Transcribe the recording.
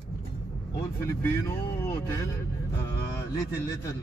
All Filipino hotel, little little.